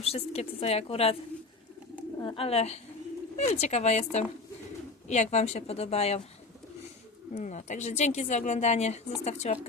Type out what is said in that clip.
Wszystkie tutaj akurat, ale ciekawa jestem, jak Wam się podobają. No, także dzięki za oglądanie. Zostawcie łapkę.